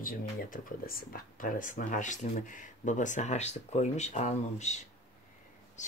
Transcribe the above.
Çocuğumun yatak odası. Bak parasını, harçlığını babası harçlık koymuş, almamış.